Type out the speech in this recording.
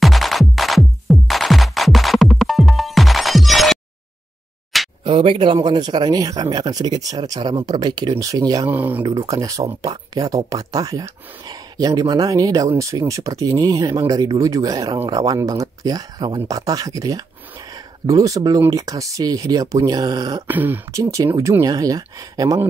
Baik, dalam konten sekarang ini kami akan sedikit share cara memperbaiki daun swing yang dudukannya somplak ya atau patah ya. Yang dimana ini daun swing seperti ini emang dari dulu juga emang rawan banget ya, rawan patah gitu ya. Dulu sebelum dikasih dia punya cincin ujungnya ya, emang